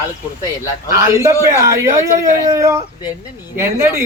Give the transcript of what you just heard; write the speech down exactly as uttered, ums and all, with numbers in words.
ஆளுக்கு கொடுத்தா எல்லா அந்த பே- ஐயோ ஐயோ, ஐயோ, ஐயோ. இது என்ன நீ? என்னடி?